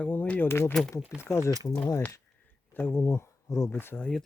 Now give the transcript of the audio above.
Так воно є, один одному підказуєш, допомагаєш, і так воно робиться. А є.